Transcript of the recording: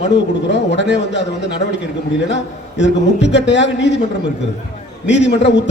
மனுவை கொடுக்குறோம், உடனே வந்து அதை வந்து நடவடிக்கை எடுக்க முடியலன்னா இதற்கு முட்டுக்கட்டையாக நீதிமன்றம் இருக்கிறது. நீதிமன்ற.